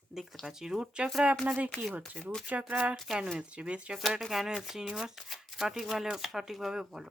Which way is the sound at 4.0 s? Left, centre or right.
Centre.